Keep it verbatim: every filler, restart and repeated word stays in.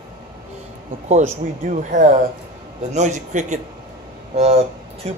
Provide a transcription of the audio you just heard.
Of course, we do have the Noisy Cricket uh, two.